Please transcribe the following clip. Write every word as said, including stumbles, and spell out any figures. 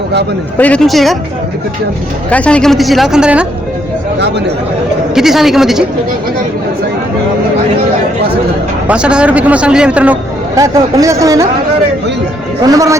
पलीकडे तुमची आहे का? काय सांगली किंमत तिची? लाल कंधार आहे ना? किती सांगली किंमत तिची? पासष्ट हजार रुपये किंमत सांगली आहे मित्रांनो. काय क- कमी जास्त नाही ना? फोन नंबर माहिती?